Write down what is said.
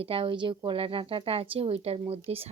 এটা ওই যে কলা ডাঁটাটা আছে ওইটার মধ্যে।